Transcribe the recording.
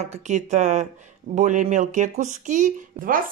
Какие-то более мелкие куски. 2